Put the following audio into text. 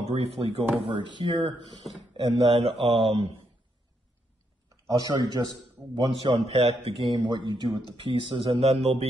Briefly go over it here, and then I'll show you just once you unpack the game what you do with the pieces, and then there'll be